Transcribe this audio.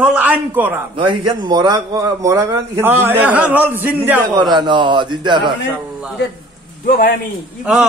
হ'ল আইন কোৰআন। নহয়, সেইখন মৰা কোৰআন, এখন হ'ল জিন্দা কোৰআন। অ, জিন্দা কোৰআন। এতিয়া দুয়ো ভাই আমি।